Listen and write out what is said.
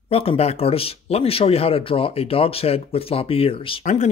Welcome back, artists. Let me show you how to draw a dog's head with floppy ears. I'm going